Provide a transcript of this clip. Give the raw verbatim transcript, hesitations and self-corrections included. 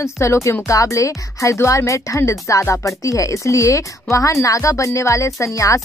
स्थलों के मुकाबले हरिद्वार में ठंड ज्यादा पड़ती है, इसलिए वहां नागा बनने वाले संन्यास।